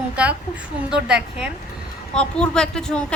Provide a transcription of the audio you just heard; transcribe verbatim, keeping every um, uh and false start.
ঝুমকা খুব সুন্দর দেখেন, অপূর্ব একটা ঝুমকা।